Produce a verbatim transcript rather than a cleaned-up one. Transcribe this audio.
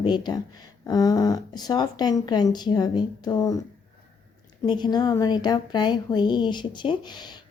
এটা soft and crunchy হবে। তো দেখে নাও, আমার এটা প্রায় হয়েই এসেছে।